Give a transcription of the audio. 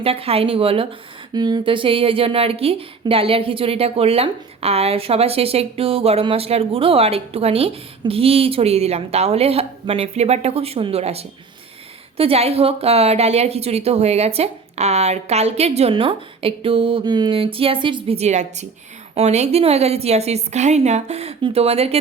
খাইনি বলো। তো সেই জন্য আর কি ডালিয়ার খিচুড়িটা করলাম। আর সবার শেষে একটু গরম মশলার গুঁড়ো আর একটুখানি ঘি ছড়িয়ে দিলাম, তাহলে মানে ফ্লেভারটা খুব সুন্দর আসে। তো যাই হোক, ডালিয়ার খিচুড়ি তো হয়ে গেছে। আর কালকের জন্য একটু চিয়া সিডস ভিজিয়ে রাখছি। অনেক দিন হয়ে গেছে চিয়া সিডস খাই না, তোমাদেরকে।